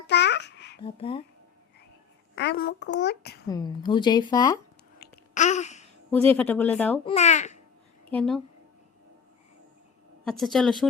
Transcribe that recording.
বাবা। I'm good. Huzaifa, হুজাইফাটা বলে দাও। না। কেন? আচ্ছা চলো।